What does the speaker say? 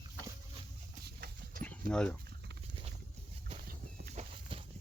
آ جاؤ۔